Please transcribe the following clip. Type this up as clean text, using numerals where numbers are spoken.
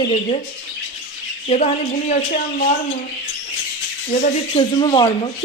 Gelirdi. Ya da hani bunu yaşayan var mı? Ya da bir çözümü var mı?